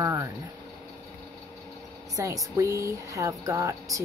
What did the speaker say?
Saints, we have got to.